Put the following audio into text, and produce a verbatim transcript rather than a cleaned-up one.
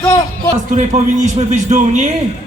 Z której powinniśmy być dumni.